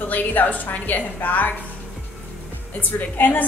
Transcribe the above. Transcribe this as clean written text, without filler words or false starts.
The lady that was trying to get him back, it's ridiculous. And then